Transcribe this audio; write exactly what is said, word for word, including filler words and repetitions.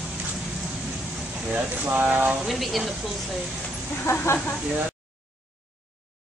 Yeah, smile. I'm gonna be in the pool soon. Yeah.